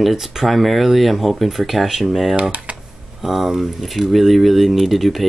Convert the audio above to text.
It's primarily, I'm hoping for cash and mail. If you really, really need to do pay.